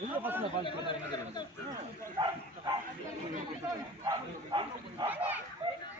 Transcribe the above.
எந்த பசங்க ஃபால்ஸ் கேட்டால் என்ன தெரியும்?